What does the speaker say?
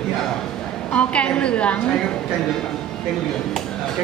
ที่อร่อย อ๋อแกงเหลือง ใช่ครับผมแกงเหลืองแกงเหลืองแก